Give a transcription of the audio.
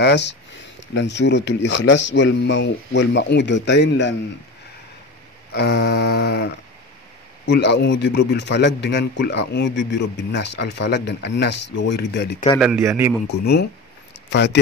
Lan Suratul Ikhlas, wal ma'udzatain, lan Qul a'udzu birabbil falaq dengan Qul a'udzu birabbin nas, Al-Falaq dan An-Nas, wa ghairi dzalika, lan liyane mengkono Fatihah.